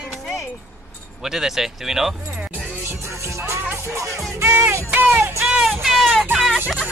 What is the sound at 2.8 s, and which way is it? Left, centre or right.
Music, right.